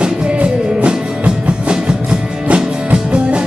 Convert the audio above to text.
But I